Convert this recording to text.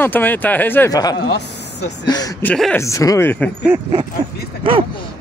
Não, também tá reservado. Nossa Senhora. Jesus. A vista aqui tá boa.